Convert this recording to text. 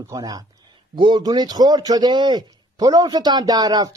می‌کنم. گلدونیت خورد شده، پلوست هم در رفته.